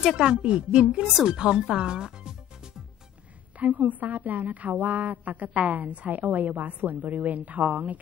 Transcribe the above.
จะกางปีกบินขึ้นสู่ท้องฟ้า ท่านคงทราบแล้วนะคะว่าตั๊กแตนใช้อวัยวะส่วนบริเวณท้องใน